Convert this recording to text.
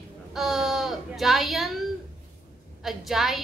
A giant.